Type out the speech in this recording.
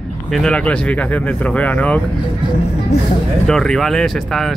Viendo la clasificación del trofeo ANOC, los rivales están